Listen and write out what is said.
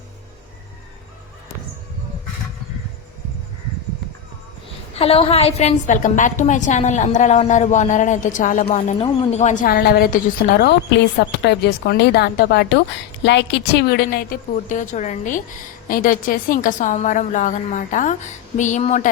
Hello hi friends, welcome back to my channel. అందరూ ఎలా ఉన్నారు? బాగున్నారని అయితే చాలా బాగున్నాను. ముందుగా మన ఛానల్ ఎవరైతే చూస్తున్నారో ప్లీజ్ సబ్స్క్రైబ్ చేసుకోండి. దాంతోపాటు లైక్ ఇచ్చి వీడియోని అయితే పూర్తిగా చూడండి. ఇది వచ్చేసి ఇంకా సోమవారం వ్లాగ్ అనమాట. బియ్యం మూట.